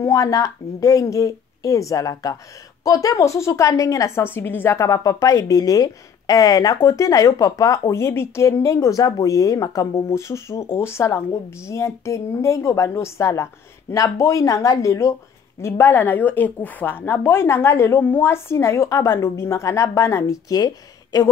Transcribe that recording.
Mwana ndenge ezalaka. Kote mosusu ka ndenge na sensibilisaka bapapa ebele, na kote na yo papa, oyebi ke ndenge oza boye, makambo mosusu osala yango bien te ndenge obandi osala. Naboyi na nga lelo libala na yo ekufa, naboyi na nga lelo mwasi na yo abanda obimaka na bana mike.